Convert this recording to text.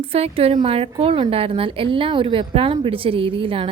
In fact ഒരു മഴക്കോളുണ്ടായിരുന്നാൽ എല്ലാം ഒരു വെപ്രാളം പിടിച്ച രീതിയിലാണ്.